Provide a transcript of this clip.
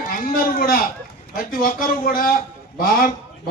అందరూ కూడా ప్రతి ఒక్కరు కూడా.